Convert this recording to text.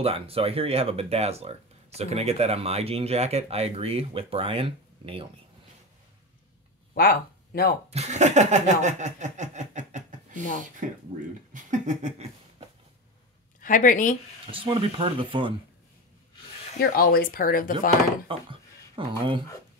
Hold on. So I hear you have a bedazzler. So can I get that on my jean jacket? I agree with Brian. Naomi. Wow. No. No. No. Rude. Hi, Brittany. I just want to be part of the fun. You're always part of the fun. Oh.